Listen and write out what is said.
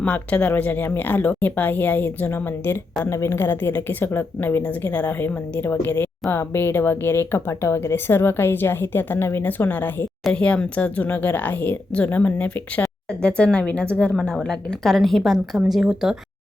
मागच्या दरवाजाने आम्ही आलो. हे पहा, हे आहे जुनं मंदिर. नवीन घरात गेलं की सगळं नवीनच घेणार आहे. मंदिर वगैरे, बेड वगैरे, कपाटं वगैरे सर्व काही जे आहे ते आता नवीनच होणार आहे. तर हे आमचं जुनं घर आहे. जुनं म्हणण्यापेक्षा सध्याचं नवीनच घर म्हणावं लागेल, कारण हे बांधकाम जे होतं.